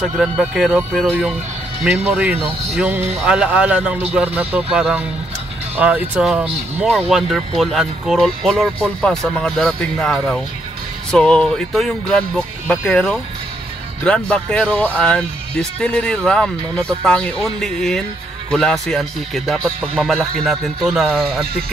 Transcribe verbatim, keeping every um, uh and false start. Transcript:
Sa Grand Vaquero, pero yung memory, no, yung alaala ng lugar na to, parang uh, it's a more wonderful and colorful pa sa mga darating na araw. So ito yung Grand Vaquero, Grand Vaquero and Distillery Rum, no, natatangi only in Culasi, Antique. Dapat pagmamalaki natin to na Antique.